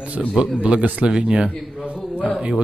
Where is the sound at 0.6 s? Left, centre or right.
Right.